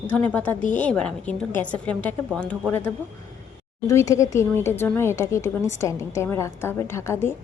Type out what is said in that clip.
ধনেপাতা দিয়ে এবার আমি কিন্তু গ্যাসের ফ্লেমটাকে বন্ধ করে দেবো। 2 থেকে 3 মিনিটের জন্য এটাকে একটুখানি স্ট্যান্ডিং টাইমে রাখতে হবে ঢাকা দিয়ে।